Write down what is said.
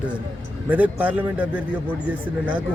Medak parliament అభ్యర్థిగా పోటీ చేస్తున్న నాకు.